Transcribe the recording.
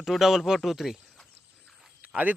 24423. అది.